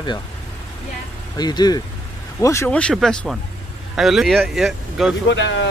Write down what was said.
Have you? Yeah. Oh, you do? What's your best one? Hang on, yeah, go for it.